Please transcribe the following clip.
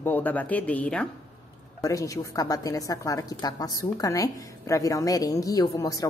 Bol da batedeira. Agora, a gente vai ficar batendo essa clara que tá com açúcar, né? Pra virar um merengue. E eu vou mostrar o